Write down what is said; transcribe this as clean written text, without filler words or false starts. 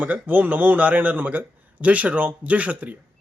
ஓம் நமோ நாராயணர் நமக. ஜெய் ஸ்ரீராம், ஜெய் சத்ரிய.